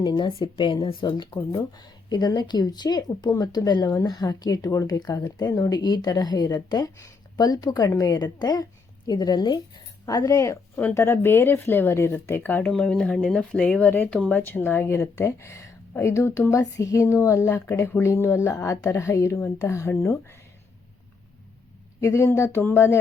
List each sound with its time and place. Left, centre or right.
0.2 s speech: left
1.5 s a woman's voice: left
10.1 s a woman's voice: left
10.8 s speech: left
12.7 s a woman's voice: centre; by 20.4 s left
22.0 s a woman's voice: left